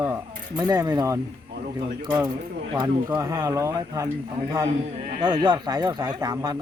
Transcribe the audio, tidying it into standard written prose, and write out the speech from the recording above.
ไม่แน่ไม่นอน ก็วันก็500 1,000 2,000แล้วแต่ยอดขาย 3,000